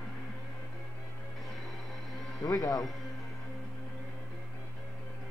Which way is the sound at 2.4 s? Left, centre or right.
Left.